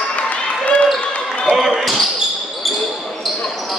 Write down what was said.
Hurry.